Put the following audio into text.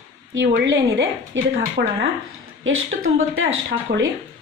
ಈ ಒಳ್ಳೇನಿದೆ ಇದಕ್ಕೆ ಹಾಕ್ಕೊಳ್ಳೋಣ. ಎಷ್ಟು ತುಂಬುತ್ತೆ ಅಷ್ಟು ಹಾಕ್ಕೊಳ್ಳಿ.